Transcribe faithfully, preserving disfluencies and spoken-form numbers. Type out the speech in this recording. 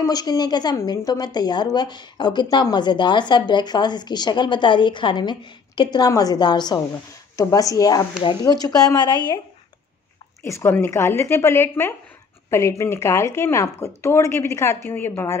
मुश्किल नहीं, कैसा मिनटों में तैयार हुआ है और कितना मज़ेदार सा ब्रेकफास्ट, इसकी शक्ल बता रही है खाने में कितना मज़ेदार सा होगा। तो बस ये अब रेडी हो चुका है हमारा ये। इसको हम निकाल लेते हैं प्लेट में। प्लेट में निकाल के मैं आपको तोड़ के भी दिखाती हूँ ये हमारा।